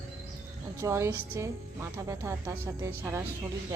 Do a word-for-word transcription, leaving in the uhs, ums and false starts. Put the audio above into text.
জ্বর এসছে, মাথা ব্যথা, তার সাথে সারা শরীর।